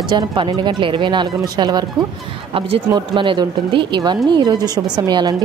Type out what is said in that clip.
మధ్యాహ్నం 12:24 వరకు అభిజిత్ ముహూర్తం అనేది ఉంటుంది. ఇవన్నీ ఈరోజు శుభ సమయాలండి.